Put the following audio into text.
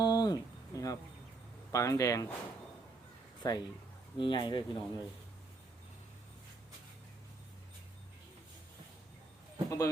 งนี่ครับ ปลาแดง ใส่ใหญ่ๆเลยพี่น้องเลย มาเบิ่ง